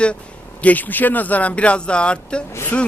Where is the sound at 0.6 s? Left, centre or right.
Left.